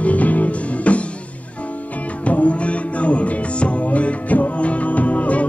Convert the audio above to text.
Only Noah saw it come.